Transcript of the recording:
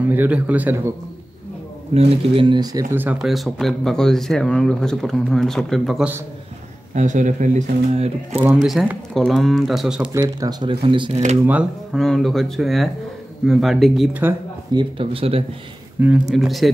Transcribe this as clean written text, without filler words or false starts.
ভিডিঅ'টো শেষলৈ চাই থাকক। কোনে কোনে কি দিছে। এইফালে চাব পাৰে, চকলেট বাকচ দিছে। আপোনালোক দেখুৱাইছোঁ প্ৰথম প্ৰথম এইটো চকলেট বাকচ। তাৰপিছত এইফালে দিছে মানে এইটো কলম দিছে, কলম, তাৰপিছত চকলেট, তাৰপিছত এইখন দিছে ৰুমাল। এখন দেখুৱাই দিছোঁ, এয়া বাৰ্থডে গিফ্ট হয়, গিফ্ট। তাৰপিছতে এইটো দিছে।